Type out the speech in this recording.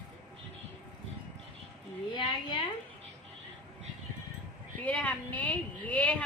ये आ गया। फिर हमने ये।